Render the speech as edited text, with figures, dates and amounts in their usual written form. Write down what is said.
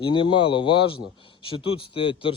І немало важно, що тут стоять.